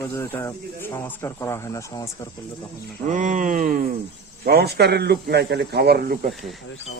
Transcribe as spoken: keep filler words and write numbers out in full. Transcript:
এটা সংস্কার করা হয় না, সংস্কার করলে তখন হুম, সংস্কারের লোক নাই, খালি খাবার লোক আছে।